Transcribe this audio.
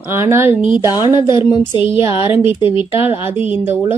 ஆனால் நீ தான தர்மம் செய்ய ஆரம்பித்து விட்டால் அது இந்த உலக.